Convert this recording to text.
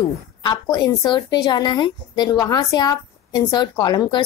आपको इंसर्ट पे जाना है, then वहाँ से आप इंसर्ट कॉलम कर।